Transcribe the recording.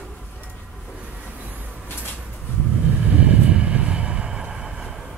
(no speech)